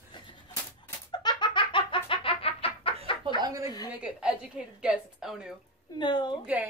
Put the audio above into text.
Hold on, I'm gonna make an educated guess. It's Onew. No. Dang.